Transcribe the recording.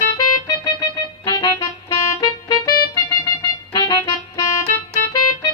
(no speech)